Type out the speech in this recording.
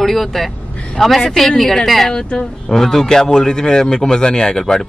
थोड़ी होता है, हम ऐसे फेक नहीं करते हैं। वो तो। तू क्या बोल रही थी, मेरे को मजा नहीं आया कल पार्टी।